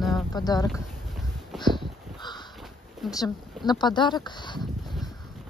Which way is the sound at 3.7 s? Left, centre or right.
Centre.